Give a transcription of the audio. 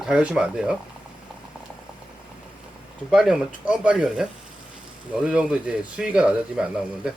다 여시면 안 돼요. 좀 빨리 하면 좀 빨리 열네. 어느 정도 이제 수위가 낮아지면 안 나오는데.